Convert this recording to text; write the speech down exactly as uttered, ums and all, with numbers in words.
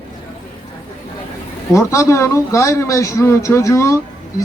Orta Doğu'nun gayrimeşru çocuğu.